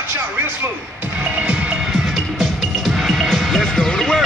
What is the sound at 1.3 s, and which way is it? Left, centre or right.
Music, centre.